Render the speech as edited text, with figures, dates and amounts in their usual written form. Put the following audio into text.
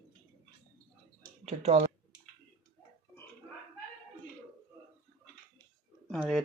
একটু আর।